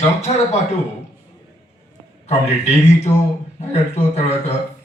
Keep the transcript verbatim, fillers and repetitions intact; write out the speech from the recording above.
సంవత్సరాల పాటు కామ్రేడ్ డేవీతో, నాయర్తో, తర్వాత.